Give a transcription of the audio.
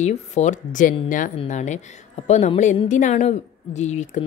Live for Jannah എന്നാണ്. അപ്പോൾ നമ്മൾ എന്തിനാണോ ജീവിക്കുന്നത്?